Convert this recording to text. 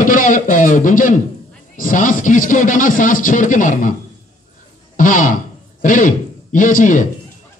थोड़ा गुंजन, सांस खींच के उठाना, सांस छोड़ के मारना। हाँ रेडी, ये चाहिए।